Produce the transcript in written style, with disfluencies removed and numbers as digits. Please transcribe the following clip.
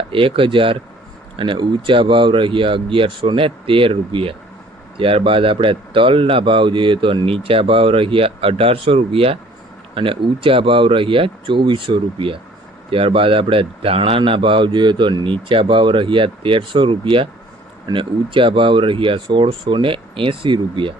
1000 અને ઊંચા ભાવ રહ્યા 1113 રૂપિયા. ત્યારબાદ આપણે તલના ભાવ જોઈએ તો નીચા ભાવ રહ્યા 1800 રૂપિયા અને ઊંચા ભાવ રહ્યા 2400 રૂપિયા. ત્યારબાદ આપણે ધાણાના ભાવ જોઈએ તો નીચા ભાવ રહ્યા 1300 રૂપિયા અને ઊંચા ભાવ રહ્યા 1680 રૂપિયા.